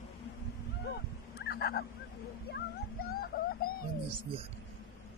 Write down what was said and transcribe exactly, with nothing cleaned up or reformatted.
On this look.